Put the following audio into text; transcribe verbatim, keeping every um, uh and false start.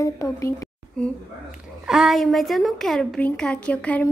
Ai, mas eu não quero brincar aqui, eu quero.